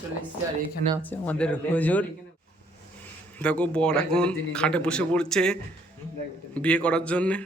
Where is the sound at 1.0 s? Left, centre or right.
Centre.